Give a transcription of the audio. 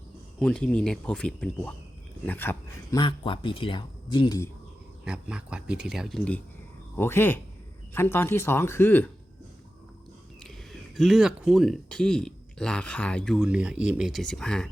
หุ้นที่มี net profit เป็นบวกนะครับ มากกว่าปีที่แล้วยิ่งดีนะครับ มากกว่าปีที่แล้วยิ่งดี โอเค ขั้นตอนที่ 2 คือ เลือกหุ้นที่ราคาอยู่เหนือ EMA 75